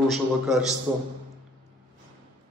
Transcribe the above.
Хорошего качества.